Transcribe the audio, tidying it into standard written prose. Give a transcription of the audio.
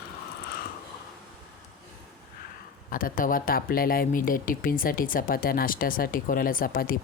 आता तवा तापलेला आहे. मी टिफिनसाठी चपात्या, नाश्त्यासाठी कोणाला चपाती.